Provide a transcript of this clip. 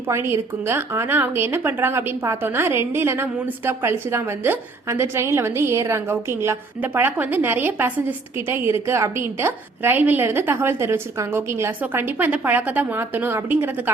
Point இருக்குங்க. ஆனா அவங்க என்ன பண்றாங்க அப்படின்னு பார்த்தோம்னா 2 இல்லைன்னா 3 ஸ்டாப் கழிச்சு தான் வந்து அந்த ட்ரெயின்ல வந்து ஏறுறாங்க. ஓகேங்களா? இந்த பழக்கம் வந்து நிறைய பேசஞ்சர்ஸ் கிட்ட இருக்கு அப்படின்ட்டு ரயில்வேல இருந்து தகவல் தெரிவிச்சிருக்காங்க. ஓகேங்களா? ஸோ கண்டிப்பா இந்த பழக்கத்தை மாத்தணும் அப்படிங்கிறதுக்காக.